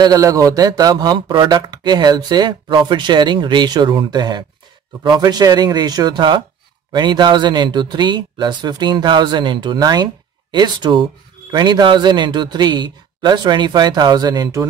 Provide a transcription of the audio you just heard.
अलग अलग होते हैं तब हम प्रोडक्ट के हेल्प से profit sharing ratio ढूंढते हैं। तो profit sharing ratio था 20,000 into 3 plus 15,000 into 9 is to 20,000 into 3 plus 25,000 into